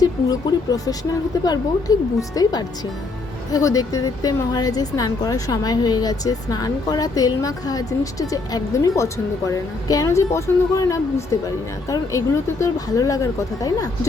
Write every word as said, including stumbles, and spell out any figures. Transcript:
যে পুরোপুরি প্রফেশনাল হতে পারবো ঠিক বুঝতেই পারছি না। দেখো, দেখতে দেখতে মহারাজের স্নান করার সময় হয়ে গেছে। স্নান করা, তেল মাখা জিনিসটা যে একদমই পছন্দ করে না। কেন যে পছন্দ করে না বুঝতে পারি না, কারণ এগুলো তো তোর ভালো লাগার কথা, তাই না?